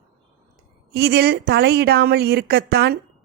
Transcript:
இதில் தலையிடாமல் இருக்கத்தான்.